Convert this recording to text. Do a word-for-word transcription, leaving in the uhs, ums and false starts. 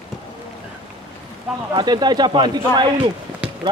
Atent aici, Panti, că mai e unul.